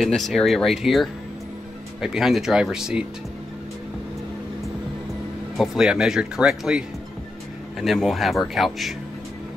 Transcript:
In this area right here, right behind the driver's seat. Hopefully I measured correctly, and then we'll have our couch.